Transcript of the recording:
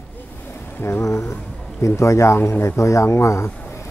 แต่มาเป็นตัวอย่างในตัวอย่างมา